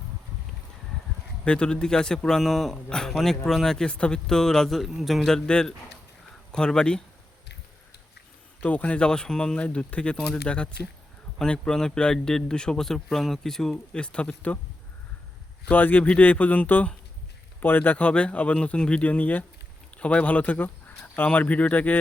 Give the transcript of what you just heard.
ভেতরের দিকে আছে পুরানো, অনেক পুরানো এক স্থাপিত রাজা জমিদারদের ঘরবাড়ি। তো ওখানে যাওয়া সম্ভব নয়, দূর থেকে তোমাদের দেখাচ্ছি। অনেক পুরানো, প্রায় 150-200 বছর পুরানো কিছু স্থাপত্য। তো আজকে ভিডিও এই পর্যন্ত, পরে দেখা হবে আবার নতুন ভিডিও নিয়ে। সবাই ভালো থেকো, আর আমার ভিডিওটাকে।